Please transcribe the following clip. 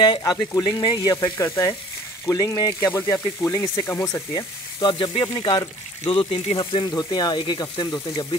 आपकी कूलिंग में ये अफेक्ट करता है। कूलिंग में क्या बोलते हैं, आपकी कूलिंग इससे कम हो सकती है। तो आप जब भी अपनी कार 2-2 3-3 हफ्ते में धोते हैं या एक-एक हफ्ते में धोते हैं, जब भी।